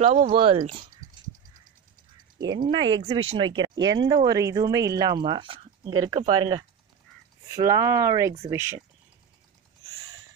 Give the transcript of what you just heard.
Flower world என்ன exhibition வைக்கிற, எந்த ஒரு இதுவுமே இல்லாமல் இங்கே இருக்கு பாருங்க, ஃப்ளவர் எக்ஸிபிஷன்.